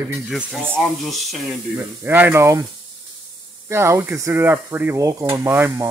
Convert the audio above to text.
Distance. Well, I'm just saying, dude. Yeah, I know. Yeah, I would consider that pretty local in my mind.